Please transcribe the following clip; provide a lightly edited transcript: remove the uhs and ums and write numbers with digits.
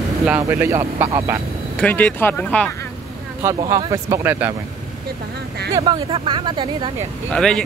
ឡើងទៅលិចអស់បាក់អស់បាត់ឃើញគេថតបង្ហោះ Facebook ដែរតាវិញ គេបង្ហោះតា នេះបងនិយាយថាបាក់បាត់តែនេះតានេះ។ អរេ។